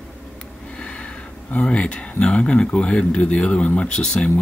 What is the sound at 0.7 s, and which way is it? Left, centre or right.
Speech, left.